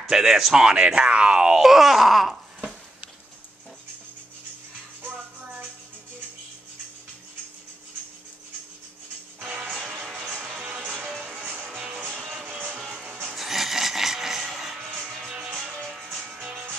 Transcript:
To this haunted house.